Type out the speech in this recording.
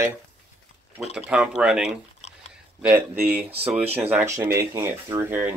With the pump running, that the solution is actually making it through here.